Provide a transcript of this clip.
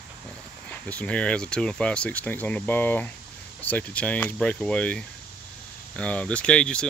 This one here has a 2 5/16 on the ball, safety chains, breakaway. This cage you see